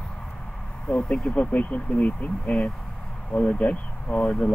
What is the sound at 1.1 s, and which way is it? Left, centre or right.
Speech, centre.